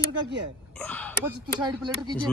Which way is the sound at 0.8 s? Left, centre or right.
Centre.